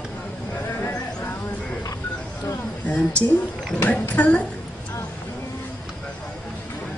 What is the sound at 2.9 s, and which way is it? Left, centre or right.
A woman's voice, centre.